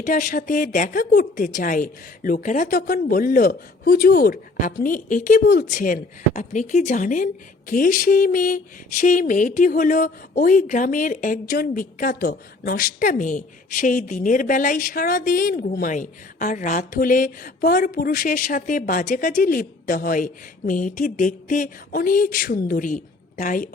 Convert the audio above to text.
মেয়েটার সাথে দেখা করতে চাই। লোকেরা তখন বলল, হুজুর, আপনি একে বলছেন? আপনি কি জানেন কে সেই মেয়ে? সেই মেয়েটি হলো ওই গ্রামের একজন বিখ্যাত নষ্টা মেয়ে। সেই দিনের বেলায় সারাদিন ঘুমায় আর রাত হলে পর পুরুষের সাথে বাজে কাজে লিপ্ত হয়। মেয়েটি দেখতে অনেক সুন্দরী, তাই।